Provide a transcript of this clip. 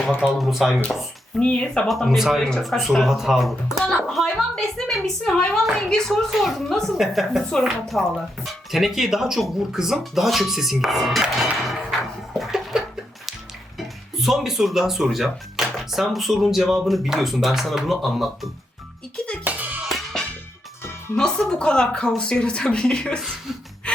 Hatalı, bunu saymıyoruz. Niye? Sabahtan Bunu beri saymıyoruz. Bu soru hatalı. Lan hayvan beslememişsin. Hayvanla ilgili soru sordum. Nasıl bu soru hatalı? Tenekeye daha çok vur kızım, daha çok sesin gitsin. Son bir soru daha soracağım. Sen bu sorunun cevabını biliyorsun. Ben sana bunu anlattım. 2 dakika. Nasıl bu kadar kaos yaratabiliyorsun?